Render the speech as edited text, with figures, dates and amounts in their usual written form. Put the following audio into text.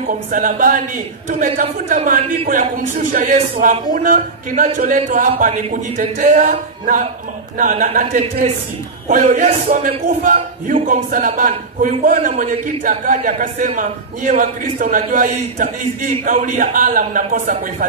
Yuko msalabani. Tumetafuta maandiko ya kumshusha Yesu, hakuna. Kinacholetwa hapa ni kujitetea na tetesi. Kwa hiyo Yesu amekufa, yuko msalabani. Huyu bwana mwenyekiti akaja akasema, nyie Wakristo, unajua hii kauli ya Allah mnakosa kuhifadhi.